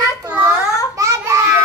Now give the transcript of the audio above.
Dadah.